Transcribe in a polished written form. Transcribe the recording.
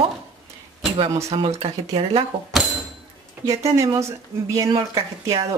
Y vamos a molcajetear el ajo. Ya tenemos bien molcajeteado